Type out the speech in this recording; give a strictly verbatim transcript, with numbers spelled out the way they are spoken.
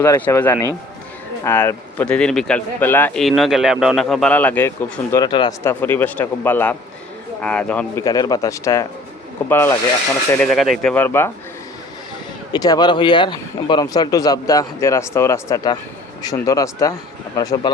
বাজার হিসাবে জানি। আর প্রতিদিন বিকালবেলা এই নয় গেলে আমরা অনেক ভালো লাগে, খুব সুন্দর একটা রাস্তা, পরিবেশটা খুব ভালো। আর যখন বিকালের বাতাসটা খুব ভালো লাগে, আপনারা চাইলে জায়গা যাইতে পারবা। এটা আবার হইয়ার বরমচাল টু জাবদা যে রাস্তা, ও রাস্তাটা সুন্দর রাস্তা, আপনারা সব ভালো।